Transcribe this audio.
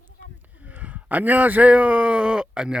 안녕하세요.